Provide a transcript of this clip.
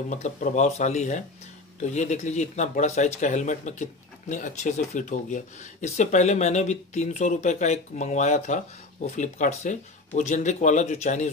मतलब प्रभावशाली है। तो ये देख लीजिए, इतना बड़ा साइज का हेलमेट में कितने अच्छे से फिट हो गया। इससे पहले मैंने भी 300 रुपये का एक मंगवाया था, वो फ्लिपकार्ट से, वो जेनरिक वाला जो चाइनीज़।